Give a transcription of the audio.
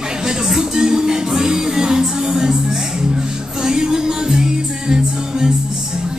Something in my brain and it's always the same. Fire in my veins and it's always the same.